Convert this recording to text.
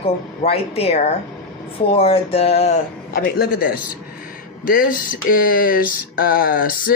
Right there for the, I mean, look at this. This is